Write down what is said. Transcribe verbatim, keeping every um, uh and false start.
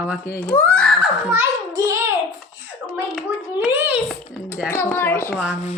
বাবাকে এই যে Oh my God! Oh my goodness! দেখো কত আনন্দ।